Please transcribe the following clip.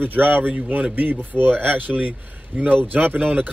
Driver you want to be before actually, you know, jumping on the